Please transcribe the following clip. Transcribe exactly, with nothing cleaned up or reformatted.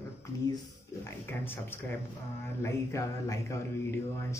Please like and subscribe, like like our video and.